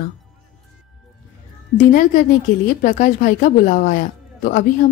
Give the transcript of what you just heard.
Dinner करने के लिए प्रकाश भाई का बुलावा आया, तो अभी हम।